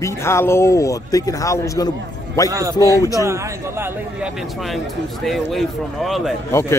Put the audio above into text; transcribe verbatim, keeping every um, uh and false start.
Beat Hollow or thinking Hollow's gonna wipe the floor with Uh, man, you know, you? I ain't gonna lie. Lately, I've been trying to stay away from all that. Okay.